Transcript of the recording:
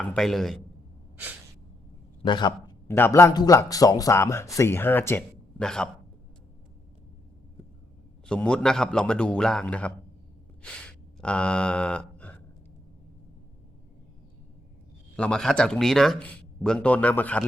ไปเลย นะครับ ดับล่างทุกหลัก 2 3 4 5 7 นะครับ สมมุตินะครับเรามาดูล่างนะครับ เรามาคัดจากตรงนี้นะ เบื้องต้นนะมาคัด